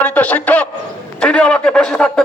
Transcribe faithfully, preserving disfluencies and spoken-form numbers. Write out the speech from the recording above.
শিক্ষক, যিনি আমাকে বসে থাকতে।